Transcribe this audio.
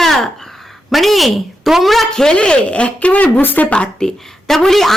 মানে তোমরা খেলে একেবারে বুঝতে পারতে। তা বলি।